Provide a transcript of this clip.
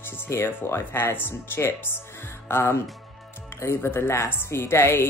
Here of what I've had, some chips over the last few days.